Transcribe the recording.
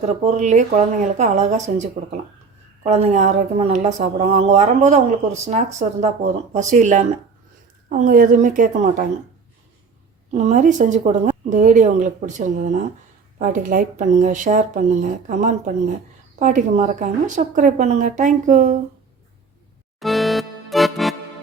இருக்கிற பொருள்லேயே குழந்தைங்களுக்கு அழகாக செஞ்சு கொடுக்கலாம். குழந்தைங்க ஆரோக்கியமாக நல்லா சாப்பிடுவாங்க. அவங்க வரும்போது அவங்களுக்கு ஒரு ஸ்நாக்ஸ் இருந்தால் போதும், பசி இல்லாமல் அவங்க எதுவுமே கேட்க மாட்டாங்க. இந்த மாதிரி செஞ்சு கொடுங்க. இந்த வீடியோ உங்களுக்கு பிடிச்சிருந்ததுன்னா பாட்டிக்கு லைக் பண்ணுங்கள், ஷேர் பண்ணுங்கள், கமெண்ட் பண்ணுங்கள். பாட்டிக்கு மறக்காமல் சப்ஸ்கிரைப் பண்ணுங்கள். Thank you.